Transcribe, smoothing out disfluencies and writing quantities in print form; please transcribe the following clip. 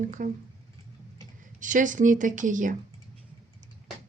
Щось в ній таке є.